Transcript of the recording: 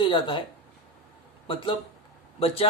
जाता है, मतलब बच्चा।